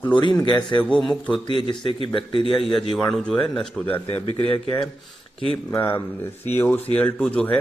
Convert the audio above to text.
Chlorine gas है वो मुक्त होती है, जिससे कि बैक्टीरिया या जीवाणु जो है नष्ट हो जाते हैं। अभिक्रिया क्या है कि CaOCl2 जो है।